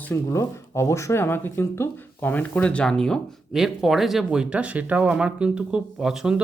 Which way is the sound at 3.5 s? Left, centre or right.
Centre.